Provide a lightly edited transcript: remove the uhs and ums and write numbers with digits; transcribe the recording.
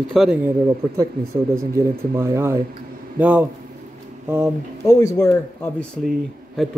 Cutting it, it'll protect me so it doesn't get into my eye. Now, always wear, obviously, head.